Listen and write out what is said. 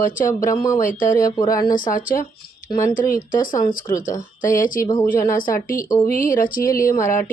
च ब्रह्मवैवर्त पुराण साच मंत्रयुक्त संस्कृत. तयाची बहुजनासाठी ओवी रचियली मराठी.